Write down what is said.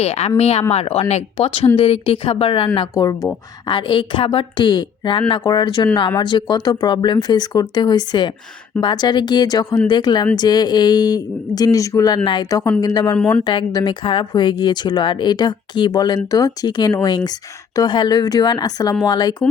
আমি আমার অনেক পছন্দের একটি খাবার রান্না করব। আর এই খাবারটি রান্না করার জন্য আমার যে কত প্রবলেম ফেস করতে হয়েছে। বাজারে গিয়ে যখন দেখলাম যে এই জিনিসগুলো নাই, তখন কিন্তু আমার মনটা একদমই খারাপ হয়ে গিয়েছিল। আর এটা কি বলেন তো? Chicken wings. তো হ্যালো এভরিওয়ান, আসসালামু আলাইকুম।